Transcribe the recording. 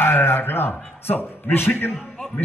Ja, klar. So, wir schicken.